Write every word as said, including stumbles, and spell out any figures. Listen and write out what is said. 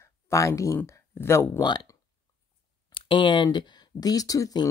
finding the one. And these two things.